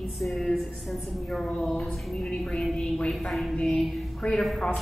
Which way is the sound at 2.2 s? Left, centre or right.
Centre.